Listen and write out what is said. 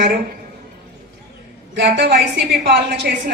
గత వైసీపీ పాలన చేసిన.